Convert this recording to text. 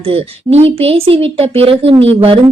நீ பேசிவிட்ட பிறகு நீ.